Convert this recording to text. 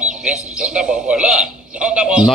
Então tá bom. Orlando, então tá bom.